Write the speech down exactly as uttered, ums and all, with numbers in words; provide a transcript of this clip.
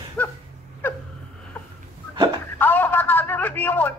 Aowa, bana le re di.